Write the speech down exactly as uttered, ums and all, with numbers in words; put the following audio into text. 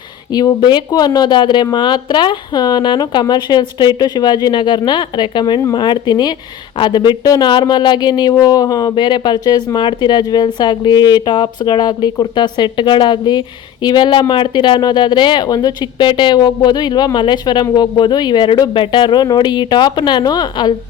ಇವು ಬೇಕು ಅನ್ನೋದಾದರೆ ಮಾತ್ರ ಆ, ನಾನು ಕಮರ್ಷಿಯಲ್ ಸ್ಟ್ರೀಟು ಶಿವಾಜಿನಗರ್ನ ರೆಕಮೆಂಡ್ ಮಾಡ್ತೀನಿ. ಅದು ಬಿಟ್ಟು ನಾರ್ಮಲಾಗಿ ನೀವು ಆ, ಬೇರೆ ಪರ್ಚೇಸ್ ಮಾಡ್ತೀರಾ, ಜ್ಯುವೆಲ್ಸ್ ಆಗಲಿ, ಟಾಪ್ಸ್ಗಳಾಗಲಿ, ಕುರ್ತಾ ಸೆಟ್ಗಳಾಗಲಿ, ಇವೆಲ್ಲ ಮಾಡ್ತೀರಾ ಅನ್ನೋದಾದರೆ ಒಂದು ಚಿಕ್ಕಪೇಟೆ ಹೋಗ್ಬೋದು, ಇಲ್ವಾ ಮಲ್ಲೇಶ್ವರಂಗೆ ಹೋಗ್ಬೋದು. ಇವೆರಡು ಬೆಟರು. ನೋಡಿ, ಈ ಟಾಪ್ ನಾನು ಅಲ್ಲಿ.